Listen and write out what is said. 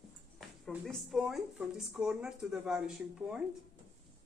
From this point, from this corner to the vanishing point.